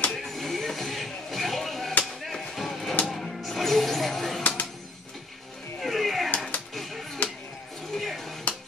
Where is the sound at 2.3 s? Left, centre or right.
Centre.